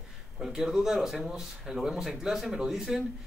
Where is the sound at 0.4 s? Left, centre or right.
Centre.